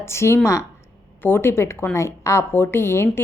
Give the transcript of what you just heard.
చీమ పోటీ పెట్టుకున్నాయి. ఆ పోటీ ఏంటి?